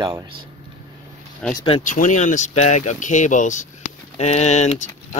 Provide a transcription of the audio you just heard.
I spent 20 on this bag of cables, and